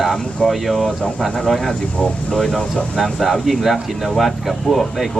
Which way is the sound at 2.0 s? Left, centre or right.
Left.